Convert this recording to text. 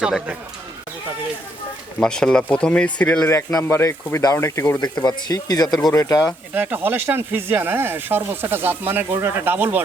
দেখে। মাশাআল্লাহ, প্রথমেই সিরিয়ালের 1 নম্বরে খুবই দারুণ একটি গরু দেখতে পাচ্ছি। কি জাতের গরু এটা? এটা একটা হলস্টাইন ফ্রিজিয়ান, হ্যাঁ, সর্বোচ্চ একটা জাত মানে গরু, একটা ডাবল।